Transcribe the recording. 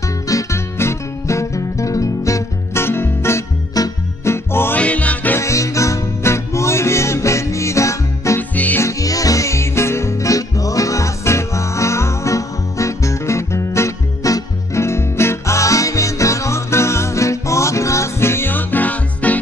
Hoy la que venga, muy bienvenida, si quiere irse, toda se va. Ahí vendrán otras, otras y otras.